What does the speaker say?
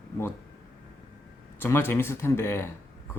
뭐 정말 재밌을 텐데.